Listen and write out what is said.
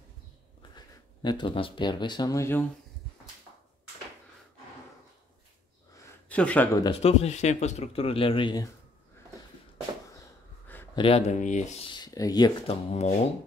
Это у нас первый санузел. Все в шаговой доступности, вся инфраструктура для жизни. Рядом есть Ектом Молл.